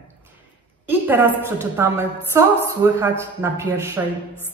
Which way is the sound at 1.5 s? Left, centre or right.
Centre.